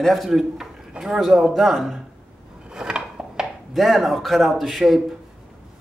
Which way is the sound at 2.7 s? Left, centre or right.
Centre.